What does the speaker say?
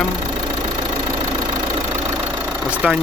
Останні.